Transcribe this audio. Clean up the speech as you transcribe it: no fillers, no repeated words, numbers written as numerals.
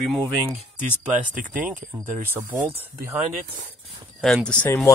Removing this plastic thing, and there is a bolt behind it, and the same one.